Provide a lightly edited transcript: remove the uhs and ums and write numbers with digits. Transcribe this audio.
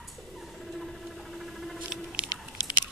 (no speech)